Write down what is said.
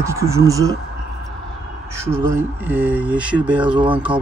Ucumuzu şuradan yeşil beyaz olan kablo.